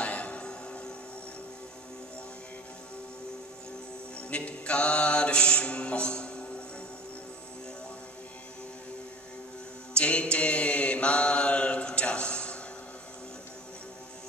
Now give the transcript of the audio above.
Nitkadashmoch. Tete Malkutach.